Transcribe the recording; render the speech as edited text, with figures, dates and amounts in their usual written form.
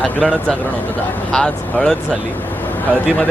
जागरणच जागरण होतं. आज हळद झाली, हळदीमध्ये.